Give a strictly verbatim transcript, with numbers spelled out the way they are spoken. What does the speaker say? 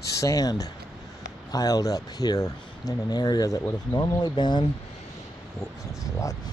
Sand piled up here in an area that would have normally been a lot.